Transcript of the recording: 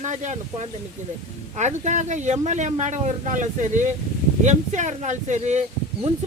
அனாதையா அந்த குழந்தை நிற்கிது. அதுக்காக எம்எல்ஏ மேடம் இருந்தாலும் சரி, எம்சிஆர் இருந்தாலும் சரி, முனிசிபல்.